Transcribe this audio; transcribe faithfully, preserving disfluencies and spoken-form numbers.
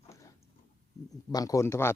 บางคนถ้าว่า